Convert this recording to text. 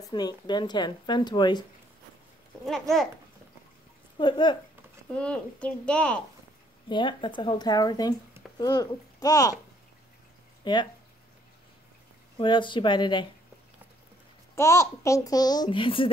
That's neat. Ben 10. Fun toys. Look, look. Look, look. Do that. Yeah, that's a whole tower thing. That. Yeah. What else did you buy today? That, Pinky. This is.